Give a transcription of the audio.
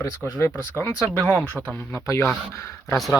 Виприскав. Ну, це бігом, що там на паях. Раз, раз.